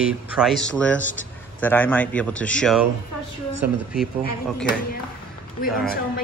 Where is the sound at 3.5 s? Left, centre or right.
Right.